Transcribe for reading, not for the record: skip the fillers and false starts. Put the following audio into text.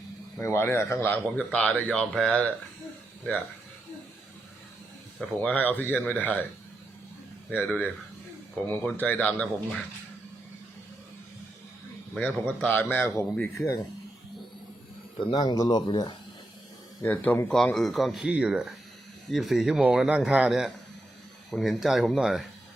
ไม่ไหวเนี่ยข้างหลังผมจะตายได้ยอมแพ้เนี่ย แต่ผมก็ให้ออกซิเจนไม่ได้ เนี่ยดูดิ ผมเหมือนคนใจดำนะผม ไม่งั้นผมก็ตายแม่ผมมีเครื่อง แต่นั่งสลบอยู่เนี่ย เนี่ยจมกองอึกองขี้อยู่เนี่ย24 ชั่วโมงแล้วนั่งท่าเนี้ย คุณเห็นใจผมหน่อย